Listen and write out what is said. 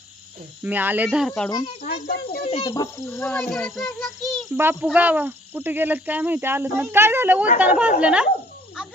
मी आले धार काढून. बापू गावा कुठे गेलं काय माहिती, आलंच ना. काय झालं? बोलताना भाजलं ना?